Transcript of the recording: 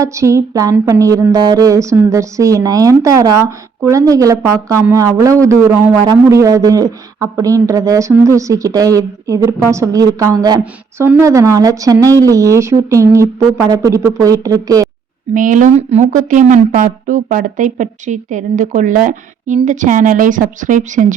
Pollachi plan பண்ணியிருந்தாரு Sundar C. Nayanthara குழந்தைகளை பார்க்காம அவ்வளவு தூரம் வர முடியாது அப்படின்றத சுந்தர் சி கிட்ட எதிர்ப்பாக சொல்லியிருக்காங்க. சொன்னதுனால சென்னையிலேயே ஷூட்டிங் இப்போ படப்பிடிப்பு போயிட்டுருக்கு. மேலும் மூக்குத்தியம்மன் பார்ட் 2 படத்தை பற்றி தெரிந்து கொள்ள இந்த சேனலை சப்ஸ்கிரைப் செஞ்சு.